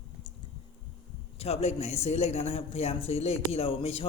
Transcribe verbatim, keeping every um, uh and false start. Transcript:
ชอบเลขไหนซื้อเลขนั้นนะครับ พยายามซื้อเลขที่เราไม่ชอบ